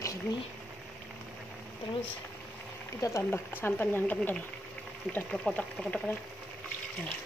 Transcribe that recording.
Ini terus kita tambah santan yang kental, udah berkotak-kotak ya.